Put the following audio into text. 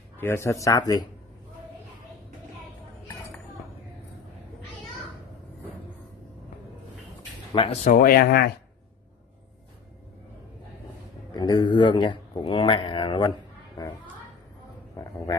Chưa xuất sát gì. Mã số E2. Cái lư hương nha, cũng mạ luôn. Mạ vàng.